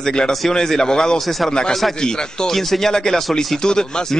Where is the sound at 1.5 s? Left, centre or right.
Left.